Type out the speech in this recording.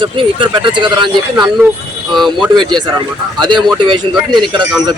ఇక్కడ పెట్టచ్చు కదరా అని చెప్పి నన్ను మోటివేట్ చేశారనమాట. అదే మోటివేషన్ తోటి నేను ఇక్కడ కాన్సెప్ట్.